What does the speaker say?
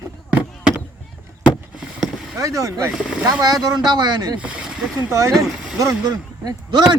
এই ধরুন ভাই, ডাবায়া ধরুন, ডাবায়া নেন। দেখছুন তো, এই ধরুন, ধরুন, ধরুন, ধরুন।